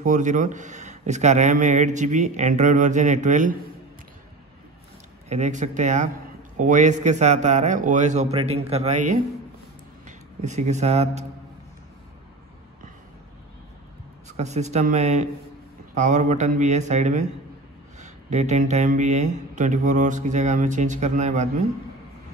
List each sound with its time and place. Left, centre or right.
0.0 s speech: right
5.3 s speech: right
14.2 s speech: right